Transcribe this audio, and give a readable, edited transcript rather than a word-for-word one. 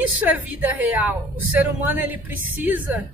Isso é vida real. O ser humano, ele precisa.